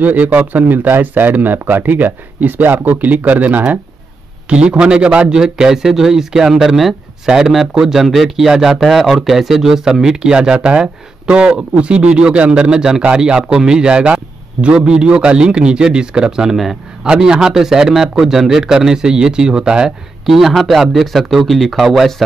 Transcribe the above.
जो एक ऑप्शन मिलता है साइड मैप का, ठीक है, इस पर आपको क्लिक कर देना है। क्लिक होने के बाद जो है कैसे जो है इसके अंदर में साइड मैप को जनरेट किया जाता है और कैसे जो है सबमिट किया जाता है, तो उसी वीडियो के अंदर में जानकारी आपको मिल जाएगा, जो वीडियो का लिंक नीचे डिस्क्रिप्शन में है। अब यहाँ पे साइड मैप को जनरेट करने से ये चीज़ होता है कि यहाँ पे आप देख सकते हो कि लिखा हुआ है।